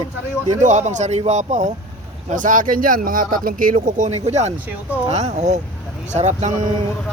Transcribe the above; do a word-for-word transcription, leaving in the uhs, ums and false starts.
Dito habang sariwa pa oh. Sa akin dyan, mga tatlong kilo kukunin ko dyan. Siyo to. Ha? Oh. Sarap ng.